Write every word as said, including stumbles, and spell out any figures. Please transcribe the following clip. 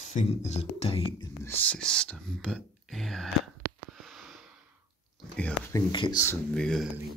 Think there's a date in the system, but yeah. Yeah, I think it's from the early